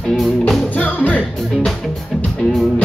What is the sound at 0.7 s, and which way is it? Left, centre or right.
Music, left.